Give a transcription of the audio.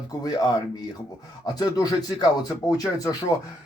Танковій армії. А це дуже цікаво. Це виходить, що